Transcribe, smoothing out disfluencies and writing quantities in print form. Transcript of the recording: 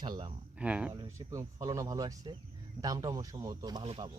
ইনশাল্লাহ হ্যাঁ। ভালো হয়েছে, ফলনও ভালো আসছে, দামটাও সম্ভবত ভালো পাবো।